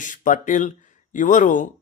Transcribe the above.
ಪಾಟೀಲ್ ಇವರು.